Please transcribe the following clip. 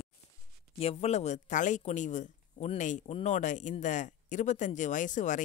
எவ்வளவு தலை குனிவு. உன்னை உன்னோட இந்த 25 வயசு வரை.